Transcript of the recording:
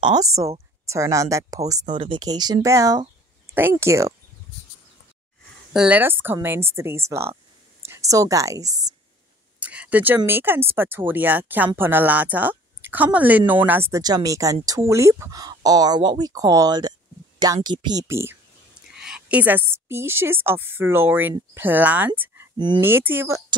Also, turn on that post notification bell. Thank you. Let us commence today's vlog. So guys, the Jamaican Spathodea campanulata, commonly known as the Jamaican tulip or what we call donkey pee-pee, is a species of flowering plant native to